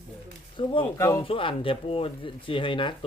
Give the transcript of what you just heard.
คือวงกลมสุอันแต่ปูสิให้หนัก